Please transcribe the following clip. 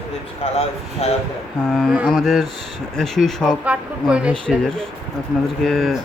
আমাদের SU shop ভেস্টিজের আপনাদেরকে।